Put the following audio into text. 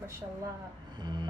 Mashallah.